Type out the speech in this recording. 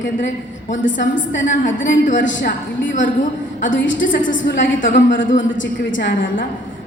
ಯಾಕೆಂದರೆ ಒಂದು ಸಂಸ್ಥೆನ 18 ವರ್ಷ ಇಲ್ಲಿವರೆಗೂ ಅದು ಇಷ್ಟು ಸಕ್ಸಸ್ಫುಲ್ ಆಗಿ ತೊಗೊಂಬರೋದು ಒಂದು ಚಿಕ್ಕ ವಿಚಾರ ಅಲ್ಲ.